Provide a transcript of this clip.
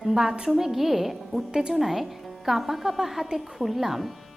বাথরুমে গিয়ে উত্তেজনায় কাঁপা কাঁপা হাতে খুললাম।